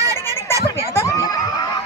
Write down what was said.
10 रुपया, 10 रुपया।